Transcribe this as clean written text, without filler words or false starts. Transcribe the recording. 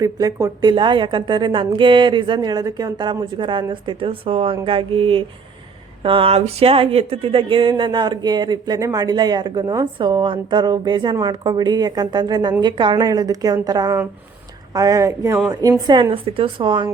Reply ಕೊಟ್ಟಿಲ್ಲ. ಯಾಕಂತಂದರೆ ನನಗೆ ರೀಸನ್ ಹೇಳೋದಕ್ಕೆ ಒಂಥರ ಮುಜುಗರ ಅನ್ನಿಸ್ತಿತ್ತು. ಸೊ ಹಂಗಾಗಿ ಆ ವಿಷಯ ಎತ್ತುತ್ತಿದ್ದಾಗೆ ನಾನು ಅವ್ರಿಗೆ ರಿಪ್ಲೈನೇ ಮಾಡಿಲ್ಲ ಯಾರಿಗೂ. ಸೊ ಅಂಥವ್ರು ಬೇಜಾರು ಮಾಡ್ಕೋಬೇಡಿ, ಯಾಕಂತಂದರೆ ನನಗೆ ಕಾರಣ ಹೇಳೋದಕ್ಕೆ ಒಂಥರ ಹಿಂಸೆ ಅನ್ನಿಸ್ತಿತ್ತು. ಸೊ.